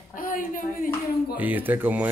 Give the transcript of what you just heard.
Ay, no me dijeron gorda. ¿Y usted cómo es?